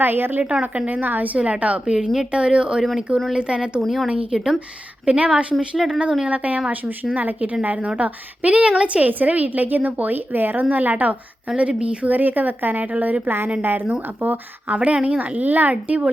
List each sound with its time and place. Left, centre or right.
0.0 s a woman's voice: right
1.8 s speech: centre
3.8 s speech: centre
5.0 s speech: right
5.5 s speech: centre
6.2 s a woman's voice: right
11.8 s speech: right
12.1 s a woman's voice: right
13.2 s a woman's voice: right
14.7 s speech: right